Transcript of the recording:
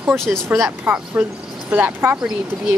Horses for that property to be.